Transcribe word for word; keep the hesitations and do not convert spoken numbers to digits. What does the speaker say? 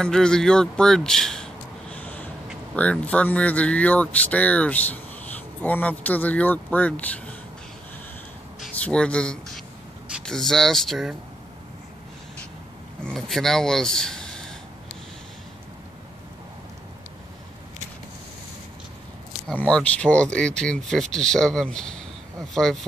Under the York Bridge. Right in front of me are the York Stairs, going up to the York Bridge. It's where the disaster and the canal was. On March twelfth, eighteen fifty-seven, at five.